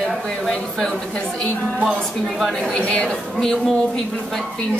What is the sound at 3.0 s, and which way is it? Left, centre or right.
Speech, centre.